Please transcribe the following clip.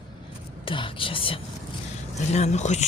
Так, зараз я гляну хоч.